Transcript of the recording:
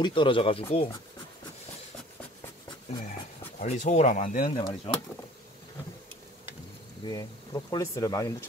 물이 떨어져 가지고 관리 소홀하면 안 되는데 말이죠. 위에 프로폴리스를 많이 묻혀.